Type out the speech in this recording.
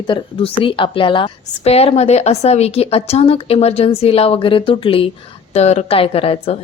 तर दुसरी आपल्याला स्पेअरमध्ये असावी की अचानक इमर्जन्सीला वगैरे तुटली तर काय करायचं.